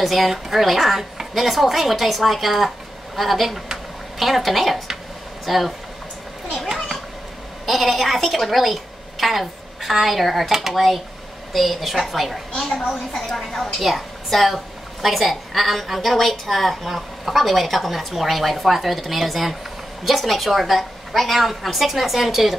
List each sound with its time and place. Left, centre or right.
0.0 s a woman's voice: centre
7.6 s a woman's voice: centre
12.6 s a woman's voice: centre
13.7 s a woman's voice: centre